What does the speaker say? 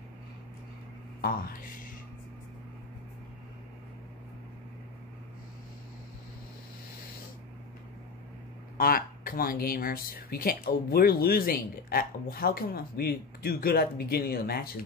Alright, come on, gamers. We can't. Oh, we're losing. How come we do good at the beginning of the matches,